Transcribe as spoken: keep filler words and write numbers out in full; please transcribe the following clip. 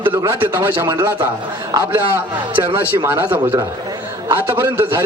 लोकनाट्य तमाशा मंडळाचा आपल्या चरणाशी मानाचा मुजरा. आतापर्यंत झाले.